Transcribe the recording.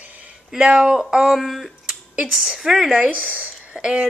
Now, it's very nice, and